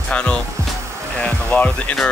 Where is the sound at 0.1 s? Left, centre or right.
Centre.